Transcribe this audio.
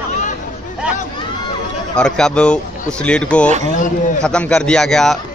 और कब उस लीड को ख़त्म कर दिया गया।